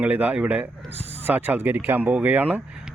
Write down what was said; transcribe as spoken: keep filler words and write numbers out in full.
നിങ്ങളിതാ ഇവിടെ സാക്ഷാത്കരിക്കാൻ പോവുകയാണ്.